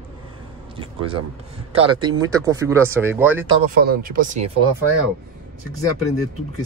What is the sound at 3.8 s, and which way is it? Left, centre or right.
Speech, right.